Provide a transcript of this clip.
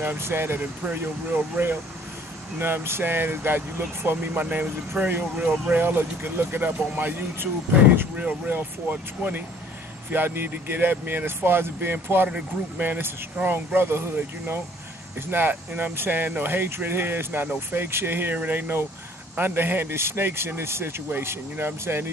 What I'm saying? At Imperial Real Rail. You know what I'm saying? Is that you look for me, my name is Imperial Real Rail, or you can look it up on my YouTube page, Real Rail 420, if y'all need to get at me. And as far as it being part of the group, man, it's a strong brotherhood, you know. It's not, you know what I'm saying, no hatred here. It's not no fake shit here. It ain't no underhanded snakes in this situation, you know what I'm saying?